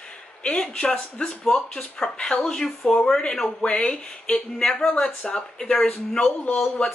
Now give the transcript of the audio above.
This book just propels you forward in a way. It never lets up. There is no lull.